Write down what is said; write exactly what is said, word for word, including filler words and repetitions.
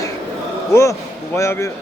Bu, bu bayağı bir.